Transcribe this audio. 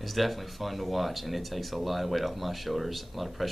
It's definitely fun to watch, and it takes a lot of weight off my shoulders, a lot of pressure.